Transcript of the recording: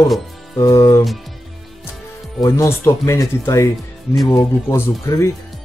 Dobro non stop menjati taj nivo glukoze u krvi.